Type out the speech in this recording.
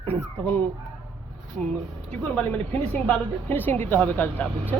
তখন চিকন বালি মানে ফিনিশিং বালু দিয়ে ফিনিশিং দিতে হবে কাজটা, বুঝছেন?